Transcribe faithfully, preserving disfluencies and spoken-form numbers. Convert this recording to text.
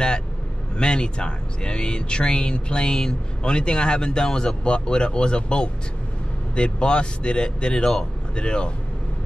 That many times. You know what I mean? Train, plane. Only thing I haven't done was a bu- with a, was a boat. Did bus, did it, did it all. I did it all.